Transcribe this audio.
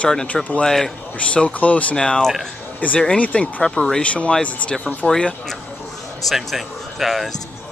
Starting in AAA, you're so close now. Yeah. Is there anything preparation-wise that's different for you? No, same thing.